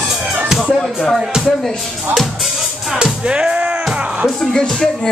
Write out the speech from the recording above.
7, all right, 7-ish. Yeah! There's some good shit in here.